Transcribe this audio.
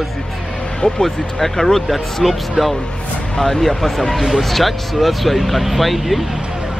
Opposite, like a road that slopes down near Pastor Bujingo's church. So that's where you can find him.